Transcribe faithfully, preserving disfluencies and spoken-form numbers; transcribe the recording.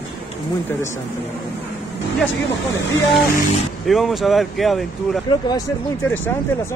Muy interesante, la verdad. Ya seguimos con el día y vamos a ver qué aventura. Creo que va a ser muy interesante la.